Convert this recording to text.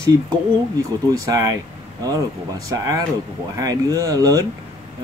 Sim cũ như của tôi xài đó, rồi của bà xã, rồi của hai đứa lớn.